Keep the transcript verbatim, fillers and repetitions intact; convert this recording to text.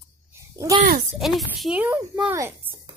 Guys, in a few months,